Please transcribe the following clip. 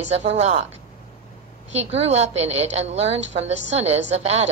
Of Iraq. He grew up in it and learned from the Sunnis of.